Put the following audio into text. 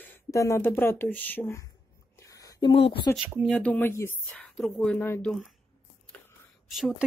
Да, надо брату еще. И мыло кусочек у меня дома есть. Другое найду. В общем, вот.